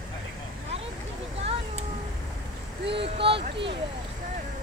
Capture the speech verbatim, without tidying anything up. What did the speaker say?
Naredbi danu. I koliki je?